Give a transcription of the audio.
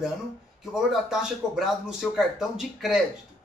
Lembrando que o valor da taxa é cobrado no seu cartão de crédito.